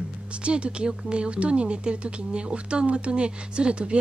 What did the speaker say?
ちっちゃい時よくね、お布団に寝てる時にね、お布団ごとね、空飛び。